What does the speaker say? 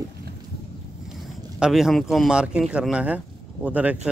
अभी हमको मार्किंग करना है, उधर एक।